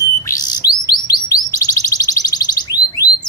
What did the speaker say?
(no speech)